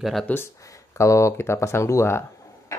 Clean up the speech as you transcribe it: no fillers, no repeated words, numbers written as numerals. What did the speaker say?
300. Kalau kita pasang dua.